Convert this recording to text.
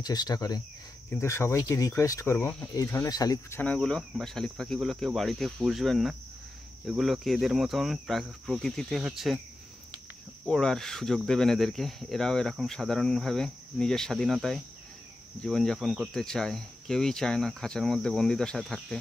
চেষ্টা করে। কিন্তু সবাইকে রিকোয়েস্ট করব, এই ধরনের শালিক ছানাগুলো বা শালিক পাখিগুলো কেউ বাড়িতে পুষবেন না। এগুলোকে এদের মতন প্রকৃতিতে হচ্ছে ওড়ার সুযোগ দেবেন এদেরকে। এরাও এরকম সাধারণভাবে নিজের স্বাধীনতায় জীবনযাপন করতে চায়। কেউই চায় না খাঁচার মধ্যে বন্দিদশায় থাকতে।